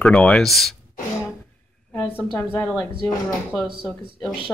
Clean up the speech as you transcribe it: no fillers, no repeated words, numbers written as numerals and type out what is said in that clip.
Synchronize. Yeah. And sometimes I had to like zoom in real close so because it'll show.